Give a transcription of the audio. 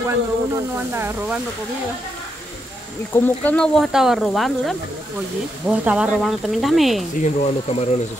Cuando uno no anda robando comida. ¿Y cómo que no vos estabas robando, dame? Oye. Vos estabas robando también, dame. Siguen robando camarones.